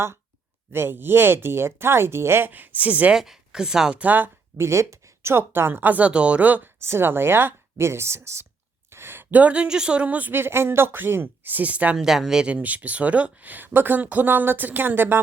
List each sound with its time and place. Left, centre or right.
0.7 s speech: right
2.5 s speech: right
3.2 s speech: centre; by 4.3 s right
4.5 s speech: right
6.8 s speech: right
8.9 s a sound: right
9.3 s speech: centre
11.9 s speech: centre
12.5 s speech: right